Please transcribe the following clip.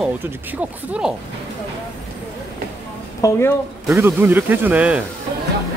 어쩐지 키가 크더라. 펑이요? 여기도 눈 이렇게 해주네.